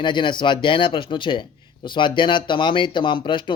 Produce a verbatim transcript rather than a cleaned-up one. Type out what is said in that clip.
એના જેના સ્વાધ્યાયના પ્રશ્નો છે, તો સ્વાધ્યાયના તમામે તમામ પ્રશ્નો.